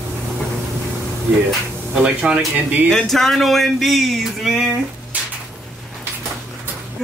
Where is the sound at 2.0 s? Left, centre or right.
Centre.